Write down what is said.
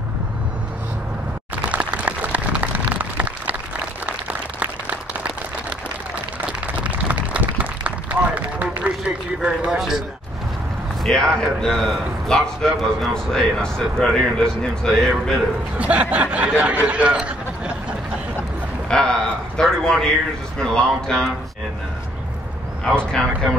All right, man, we appreciate you very much. Yeah, I had a lot of stuff I was going to say, and I sit right here and listen to him say every bit of it. So he done a good job. 31 years, it's been a long time, and I was kind of coming